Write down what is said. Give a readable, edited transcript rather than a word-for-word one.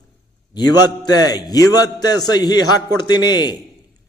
ಇವತ್ತೇ ಇವತ್ತೇ ಸಹಿ ಹಾಕ್ಕೊಡ್ತೀನಿ.